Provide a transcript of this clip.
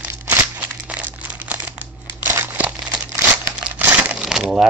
Well,